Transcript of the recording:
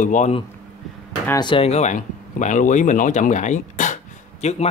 10V AC các bạn. Các bạn lưu ý mình nói chậm rãi. Trước mắt.